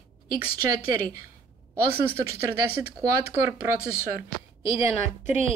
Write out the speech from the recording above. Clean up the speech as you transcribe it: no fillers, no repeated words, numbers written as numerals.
X4 840 quad-core procesor, ide na 3.